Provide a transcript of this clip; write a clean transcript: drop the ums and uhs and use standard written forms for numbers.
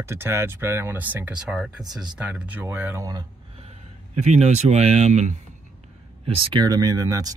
To Tadge, but I didn't want to sink his heart. It's his night of joy. I don't want to. If he knows who I am and is scared of me, then that's